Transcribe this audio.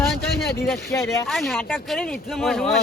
આ નાટક કરે ને એટલે મને.